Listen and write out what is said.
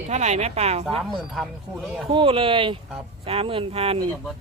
เท่าไหร่แม่เปล่า 30,000คู่นี้ คู่เลย ครับ 30,000